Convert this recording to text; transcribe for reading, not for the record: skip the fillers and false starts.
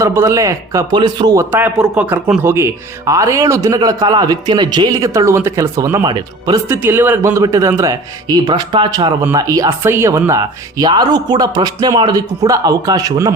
ಸಂದರ್ಭದಲ್ಲೇ ಪೊಲೀಸರು ಒತ್ತಾಯಪೂರ್ವಕ ಕರ್ಕೊಂಡು ಹೋಗಿ 6-7 ದಿನಗಳ ಕಾಲ ಆ ವ್ಯಕ್ತಿಯನ್ನ ಜೈಲಿಗೆ ತಳ್ಳುವಂತ ಕೆಲಸವನ್ನ ಮಾಡಿದ್ರು. ಪರಿಸ್ಥಿತಿ ಎಲ್ಲಿವರೆಗೆ ಬಂದುಬಿಟ್ಟಿದೆ ಅಂದ್ರೆ, ಈ ಭ್ರಷ್ಟಾಚಾರವನ್ನ, ಈ ಅಸಹ್ಯವನ್ನ ಯಾರೂ ಕೂಡ ಪ್ರಶ್ನೆ ಮಾಡೋದಕ್ಕೂ ಕೂಡ ಅವಕಾಶವನ್ನ.